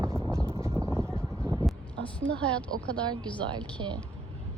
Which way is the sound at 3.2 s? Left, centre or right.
Centre.